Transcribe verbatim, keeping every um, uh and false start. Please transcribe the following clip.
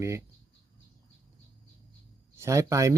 นี้ ใช้ปลาย